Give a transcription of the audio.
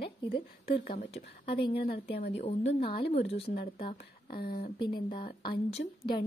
ഇത് തീർക്കാൻ പറ്റും. അതെങ്ങനെ നടത്തിയാൽ മതി? 1ഉം 4ഉം ഒരു ദിവസം നടത്താം. പിന്നെന്താ 5ഉം 2.